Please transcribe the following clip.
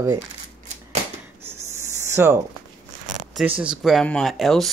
It. So, this is Grandma Elsie.